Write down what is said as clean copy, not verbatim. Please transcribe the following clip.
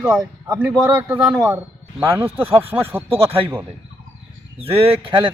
কয় আপনি বড় একটা জানোয়ার। মানুষ তো সবসময় সত্য কথাই বলে, যে খেলে।